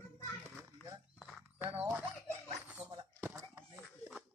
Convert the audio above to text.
Devo dire, però insomma.